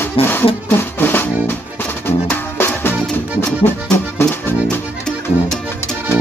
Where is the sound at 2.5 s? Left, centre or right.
Left.